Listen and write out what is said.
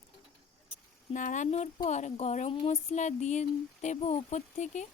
নাড়ানোর পর গরম মশলা দিয়ে দেবো ওপর থেকে।